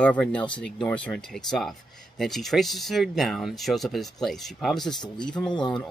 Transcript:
However, Nelson ignores her and takes off. Then she traces her down and shows up at his place. She promises to leave him alone.